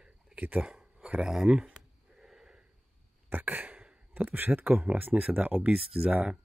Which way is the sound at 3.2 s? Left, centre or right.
Right.